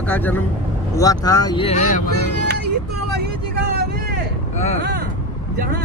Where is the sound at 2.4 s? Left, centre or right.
Right.